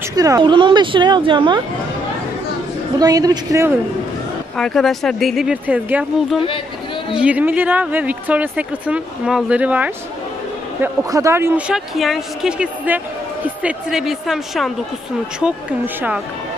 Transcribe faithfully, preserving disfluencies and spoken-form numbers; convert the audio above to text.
Lira. Oradan on beş liraya alacağım ha. Buradan yedi buçuk liraya alırım. Arkadaşlar, deli bir tezgah buldum. yirmi lira ve Victoria's Secret'ın malları var. Ve o kadar yumuşak ki yani keşke size hissettirebilsem şu an dokusunu. Çok yumuşak.